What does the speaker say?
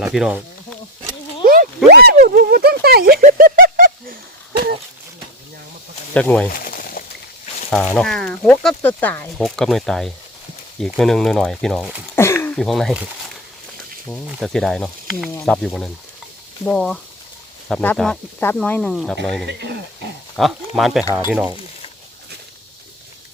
แล้วพี่น้อง บูบูบูตั้งแต่ จักหน่วยหาเนาะ หกกับตัวตาย หกกับหน่วยตาย อีกหน่วยหนึ่งหน่วยหน่อยพี่น้อง อยู่ข้างในโอ้ยแต่เสียดายเนาะ แม่น ซับอยู่บนนั้น บอ ซับหน่วยตาย ซับน้อยซับน้อยหนึ่ง ซับน้อยหนึ่งอ่ะมานไปหาพี่น้อง